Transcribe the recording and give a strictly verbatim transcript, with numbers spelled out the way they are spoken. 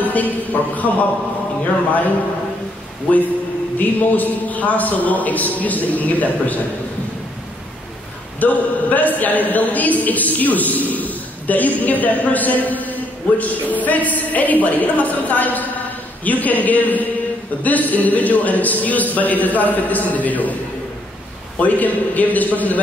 Think or come up in your mind with the most possible excuse that you can give that person. The best, yani the least excuse that you can give that person, which fits anybody. You know how sometimes you can give this individual an excuse, but it does not fit this individual. Or you can give this person the